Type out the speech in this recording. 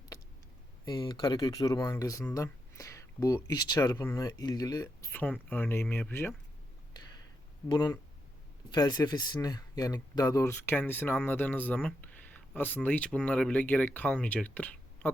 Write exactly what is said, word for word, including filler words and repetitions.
E, Karekök Soru Bankası'ndan bu iş çarpımla ilgili son örneğimi yapacağım. Bunun felsefesini, yani daha doğrusu kendisini anladığınız zaman aslında hiç bunlara bile gerek kalmayacaktır.